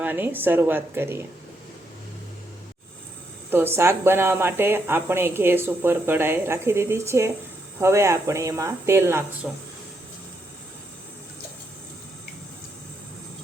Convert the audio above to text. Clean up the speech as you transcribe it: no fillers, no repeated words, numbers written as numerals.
બનાવવાની શરૂઆત કરીએ. તો શાક બનાવવા માટે આપણે ગેસ ઉપર કઢાઈ રાખી દીધી છે. હવે આપણે એમાં તેલ નાખશું.